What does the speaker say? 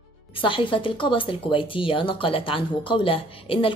صحيفة القبس الكويتية نقلت عنه قوله إن.